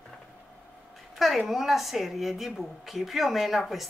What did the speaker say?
Faremo una serie di buchi più o meno a questa.